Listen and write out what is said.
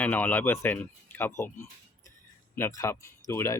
น่นอน100%ครับผม นะครับ ดูได้